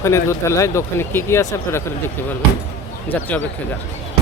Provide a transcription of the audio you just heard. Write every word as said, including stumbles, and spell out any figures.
ওখানে দোতলায় দোকানে কী কী আছে আপনারা ওখানে দেখতে পারবেন। যাত্রী অপেক্ষাগার।